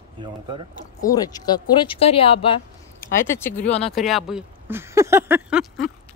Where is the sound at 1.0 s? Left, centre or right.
Centre.